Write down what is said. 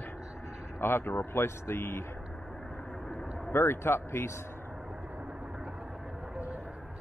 I'll have to replace the very top piece.